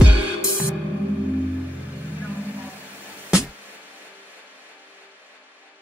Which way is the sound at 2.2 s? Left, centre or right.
Centre.